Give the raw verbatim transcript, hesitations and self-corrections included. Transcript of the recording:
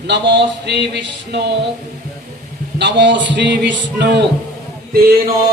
নম শ্রী বিষ্ণু, নম শ্রী বিষ্ণু তেন।